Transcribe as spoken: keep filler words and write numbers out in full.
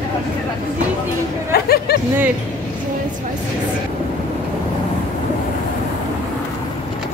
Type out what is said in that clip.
Nee. So, jetzt weiß ich's.